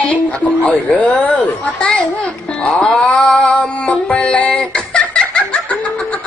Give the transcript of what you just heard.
កុំឲ្យរើ អត់ទេ។ អមកពេលលេ។